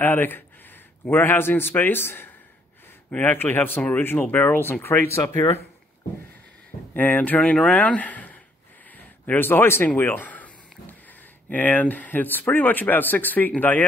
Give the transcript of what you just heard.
Attic warehousing space. We actually have some original barrels and crates up here. And turning around, there's the hoisting wheel. And it's pretty much about 6 feet in diameter.